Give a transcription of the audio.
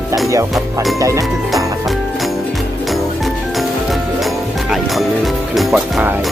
จานเดียวครับขวัญใจนักศึกษาครับ อีกฝั่งหนึงขนมปลอดภัย